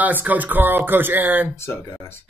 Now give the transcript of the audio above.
Coach Carl, Coach Aaron. What's up, guys?